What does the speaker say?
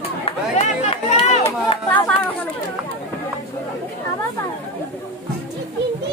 Thank you so much.